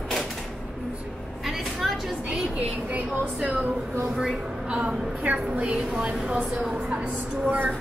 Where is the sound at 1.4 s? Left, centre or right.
Centre.